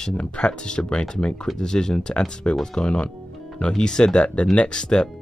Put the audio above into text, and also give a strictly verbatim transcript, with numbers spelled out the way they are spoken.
And practice your brain to make quick decisions, to anticipate what's going on. You know, he said that the next step